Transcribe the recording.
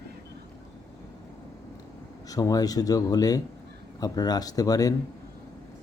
সময় সুযোগ হলে আপনারা আসতে পারেন।